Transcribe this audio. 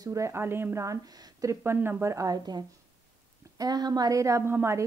सूरह आले इमरान 53 नंबर आयत है। ऐ हमारे रब, हमारे।